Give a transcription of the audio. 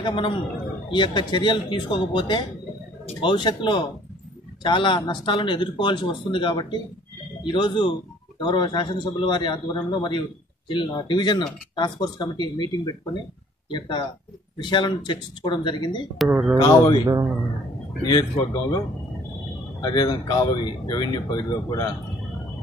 మనం ఈ యొక్క చర్యలు తీసుకోకపోతే భవిష్యత్తులో చాలా నష్టాలను ఎదుర్కోవాల్సి వస్తుంది. కాబట్టి ఈరోజు గౌరవ శాసనసభ్యుల వారి ఆధ్వర్యంలో మరియు జిల్లా division task force committee meeting పెట్టుకుని ఈ యొక్క విషయాలను చర్చించుకోవడం జరిగింది. కావలి నియోజకవర్గంలో, అదేవిధంగా కావలి రెవెన్యూ పరిధిలో కూడా.